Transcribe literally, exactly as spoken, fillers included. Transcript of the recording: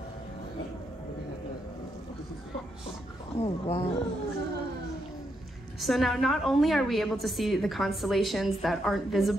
Oh, wow. So now not only are we able to see the constellations that aren't visible.